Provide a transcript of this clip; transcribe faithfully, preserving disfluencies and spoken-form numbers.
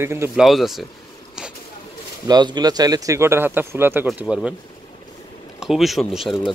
কিন্তু ব্লাউজ আছে, ব্লাউজগুলো চাইলে থ্রি কোয়ার্টার হাতা ফুল হাতা করতে পারবেন। খুবই সুন্দর শাড়িগুলো।